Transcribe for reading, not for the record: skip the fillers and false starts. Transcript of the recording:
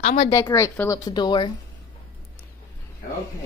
I'm going to decorate Philip's door. Okay.